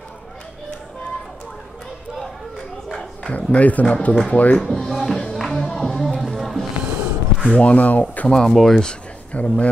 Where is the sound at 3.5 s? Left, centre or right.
Left.